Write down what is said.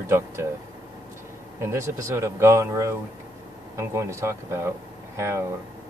Reducta. In this episode of Gone Rogue, I'm going to talk about how